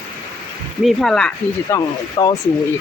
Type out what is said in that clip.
มีภาระที่จะต้องต่อสู้อีก